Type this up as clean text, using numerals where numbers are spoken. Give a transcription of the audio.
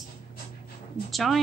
Giant.